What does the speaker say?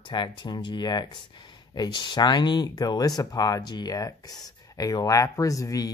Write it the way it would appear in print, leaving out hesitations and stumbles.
Tag Team GX, a shiny Golisopod GX, a Lapras V.